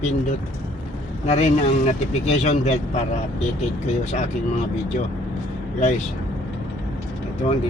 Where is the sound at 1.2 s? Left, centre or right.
Left.